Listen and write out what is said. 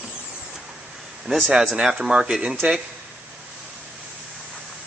And this has an aftermarket intake.